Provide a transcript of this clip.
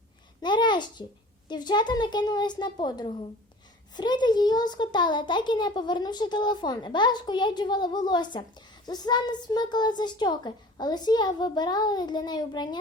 Нарешті дівчата накинулись на подругу. Фрида її лоскотала, так і не повернувши телефон. Беа скуйовджувала волосся. Сусанна смикала за щоки, а Лусія вибирала для неї вбрання.